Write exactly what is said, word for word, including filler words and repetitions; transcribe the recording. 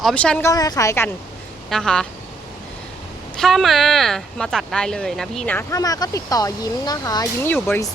ออปชันก็คล้ายๆกัน นะคะ ถ้ามา มาจัดได้เลยนะพี่นะ ถ้ามาก็ติดต่อยิ้มนะคะ ยิ้มอยู่บริ